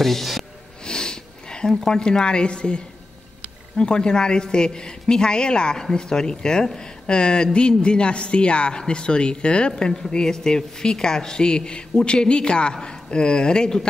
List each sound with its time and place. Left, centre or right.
0.0 s speech: centre
0.8 s sniff: centre
1.9 s speech: centre